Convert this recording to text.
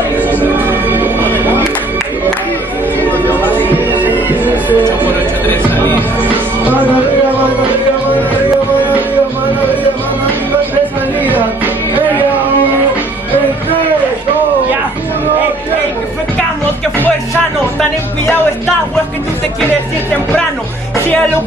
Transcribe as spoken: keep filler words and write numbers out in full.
ocho por ocho, tres salidas. Mano arriba, mano arriba, mano arriba, mano arriba, mano arriba, mano arriba, tres salidas. En tres, dos, Ya, uno, ey, ey, que fue Camo, que fue sano. Tan empilado estás, weón, que tú te quieres ir temprano. Sea lo